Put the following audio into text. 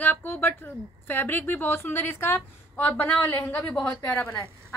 आपको, but fabric भी बहुत सुंदर इसका और बना हुआ लहंगा भी बहुत प्यारा बना है।